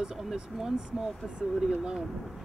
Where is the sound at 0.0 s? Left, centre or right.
Centre.